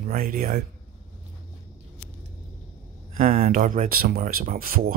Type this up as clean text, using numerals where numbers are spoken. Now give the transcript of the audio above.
Radio. And I read somewhere it's about 4.